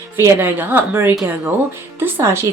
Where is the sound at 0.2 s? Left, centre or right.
Right.